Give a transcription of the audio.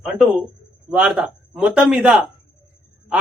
అంటూ వార్త. మొత్తం మీద.